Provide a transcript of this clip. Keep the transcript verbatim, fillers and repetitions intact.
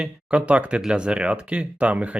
контакти для зарядки та механічний.